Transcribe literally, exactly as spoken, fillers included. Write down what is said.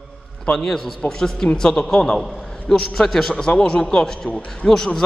Pan Jezus po wszystkim, co dokonał, już przecież założył Kościół, już w